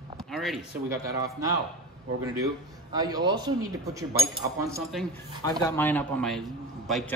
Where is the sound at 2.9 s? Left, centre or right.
Centre.